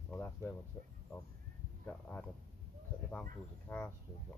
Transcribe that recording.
Well, that's where I had a couple of handfuls of casters.